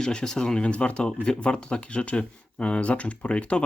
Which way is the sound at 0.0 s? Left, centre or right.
Centre.